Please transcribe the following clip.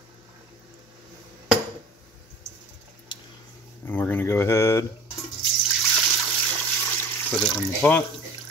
And we're gonna go ahead, put it in the pot.